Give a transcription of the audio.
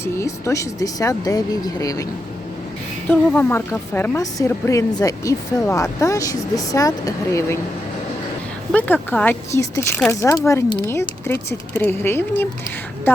169 гривень. Торгова марка «Ферма», сир бринза і филата 60 гривень. БКК тістечка заварні 33 гривні.